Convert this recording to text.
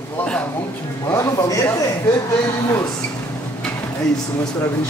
Vou lavar a mão que, mano, o bagulho tá fedendo, hein, moço. É isso, vamos esperar o Vini.